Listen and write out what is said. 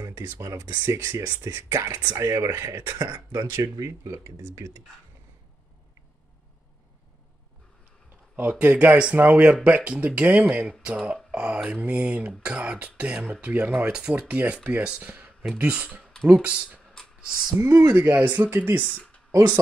Is one of the sexiest cards I ever had. Don't you agree? Look at this beauty. Okay guys, now we are back in the game, and I mean, god damn it, we are now at 40 FPS and this looks smooth, guys. Look at this. Also,